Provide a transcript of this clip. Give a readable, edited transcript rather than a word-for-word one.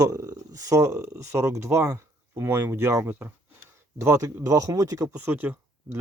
42, по-моєму, діаметр. Два хомутика, по суті.